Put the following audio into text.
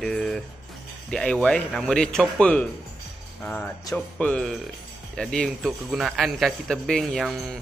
DIY, nama dia chopper. Chopper. Jadi untuk kegunaan kaki tebing yang